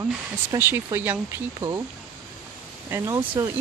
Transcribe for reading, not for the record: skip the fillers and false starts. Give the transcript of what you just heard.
Especially for young people, and also